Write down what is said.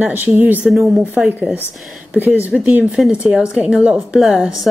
Actually use the normal focus, because with the Infinity I was getting a lot of blur.